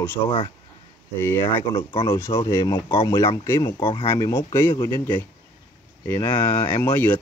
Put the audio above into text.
Đồ xô ha. Thì hai con được con đồ xô thì một con 15 kg, một con 21 kg cô chú anh chị. Thì nó em mới vừa.